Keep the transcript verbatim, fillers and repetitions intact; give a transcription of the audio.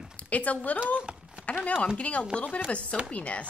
It's a little, I don't know, I'm getting a little bit of a soapiness.